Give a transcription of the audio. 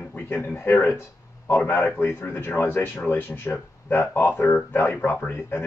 We can inherit automatically through the generalization relationship that author value property, and